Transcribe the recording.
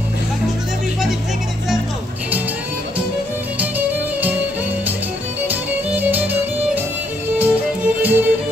Should everybody take an example?